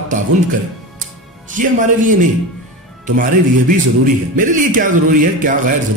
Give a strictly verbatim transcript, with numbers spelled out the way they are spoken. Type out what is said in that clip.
तआवुन करें। ये हमारे लिए नहीं, तुम्हारे लिए भी जरूरी है। मेरे लिए क्या जरूरी है, क्या गैर।